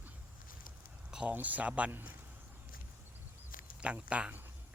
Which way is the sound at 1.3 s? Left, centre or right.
Right.